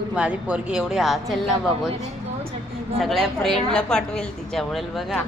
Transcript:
माझी पोरगी एवढी हसेल ना बघून, सगळ्या फ्रेंडला पाठवेल तिच्या, म्हणेल बघा.